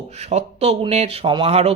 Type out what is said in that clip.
সত্যগুণের সমাহারও।